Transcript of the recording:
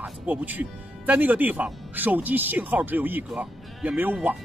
子过不去。在那个地方，手机信号只有一格，也没有网。